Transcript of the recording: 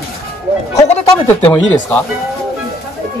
ここで食べてってもいいですか？